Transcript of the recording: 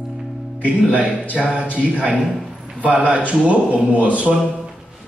Kính lạy Cha Chí Thánh và là Chúa của mùa xuân.